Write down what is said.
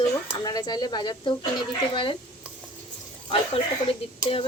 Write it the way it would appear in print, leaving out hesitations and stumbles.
দেবো। আপনারা চাইলে বাজার থেকেও কিনে দিতে পারেন। অল্প অল্প করে দিতে হবে।